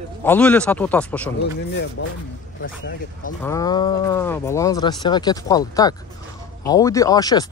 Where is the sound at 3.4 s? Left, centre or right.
Centre.